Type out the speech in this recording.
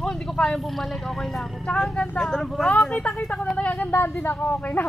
Hindi ko kaya bumalik. Okay na ako. Tsaka ang ganda. Ito lang bumalik Oo, kita-kita ko na nagagandahan din ako. Okay na.